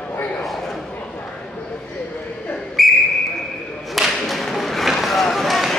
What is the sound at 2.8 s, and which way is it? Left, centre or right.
Whistle, centre.